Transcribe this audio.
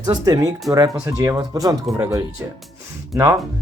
Co z tymi, które posadziłem od początku w regolicie? No,